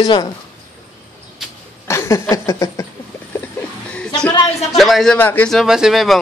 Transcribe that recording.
Kiss mo. Isa pa raw, isa pa. Isa pa, isa pa. Kiss mo pa si Bebong.